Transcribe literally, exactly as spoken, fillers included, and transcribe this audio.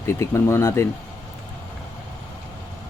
Titikman muna natin.